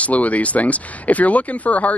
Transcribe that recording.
Slew of these things. If you're looking for a hard